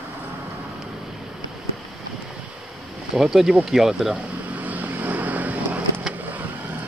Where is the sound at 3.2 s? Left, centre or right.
Centre.